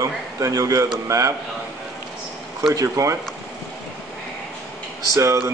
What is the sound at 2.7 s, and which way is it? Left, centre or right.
Speech, right.